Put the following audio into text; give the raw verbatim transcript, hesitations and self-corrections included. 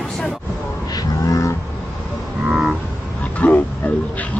She mean? Yeah, you got no